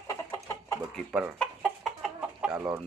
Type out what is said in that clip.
Bekiper calon.